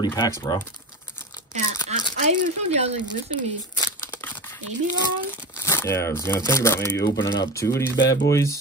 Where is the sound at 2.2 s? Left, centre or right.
Right.